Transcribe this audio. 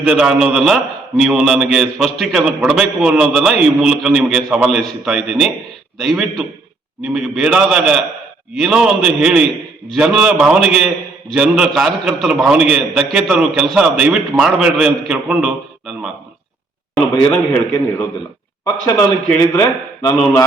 ಅನ್ನೋದನ್ನ ನೀವು ನನಗೆ ಸ್ಪಷ್ಟೀಕರಣ ಕೊಡಬೇಕು ಅನ್ನೋದನ್ನ ಈ ಮೂಲಕ ನಿಮಗೆ ಸವಾಲು ಎಸೆತಾ ಇದ್ದೀನಿ. ದಯವಿಟ್ಟು ನಿಮಗೆ ಬೇಡಾದಾಗ ಏನೋ ಒಂದು ಹೇಳಿ ಜನರ ಭಾವನೆಗೆ, ಜನರ ಕಾರ್ಯಕರ್ತರ ಭಾವನೆಗೆ ಧಕ್ಕೆ ತರುವ ಕೆಲಸ ದಯವಿಟ್ಟು ಮಾಡಬೇಡ್ರಿ ಅಂತ ಕೇಳ್ಕೊಂಡು ನನ್ನ ಮಾತು. ನಾನು ಬಹಿರಂಗ ಹೇಳಿಕೆ ನೀಡೋದಿಲ್ಲ. ಪಕ್ಷ ನಾನು ಕೇಳಿದ್ರೆ ನಾನು.